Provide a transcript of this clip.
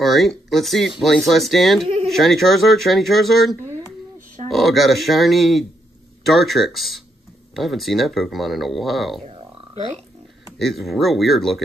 All right, let's see. Blaine's Last Stand. Shiny Charizard, Shiny Charizard. Oh, got a shiny Dartrix. I haven't seen that Pokemon in a while. Really? It's real weird looking.